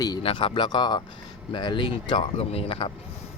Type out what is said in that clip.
4นะครับ แล้วก็แบริ่งเจาะตรงนี้นะครับ